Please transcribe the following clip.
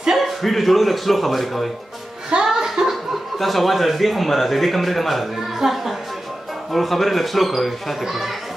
ویډیو جوړو لږ سلو خبرې کوئ. تاسو اواز دې خو مه راځئ، دې کمرې ته مه راځئ. او خبرې لږ سلو کوئ، شاته کوئ.